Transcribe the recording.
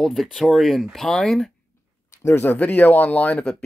Old Victorian pine. There's a video online of it.